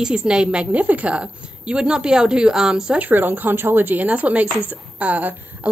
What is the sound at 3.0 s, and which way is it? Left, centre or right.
Speech, right.